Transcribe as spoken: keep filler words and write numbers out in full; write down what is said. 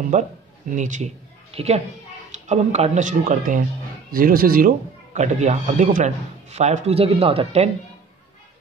Number नीचे, ठीक है। अब हम काटना शुरू करते हैं। ज़ीरो से ज़ीरो कट गया। अब देखो friend, five to से कितना होता है टेन।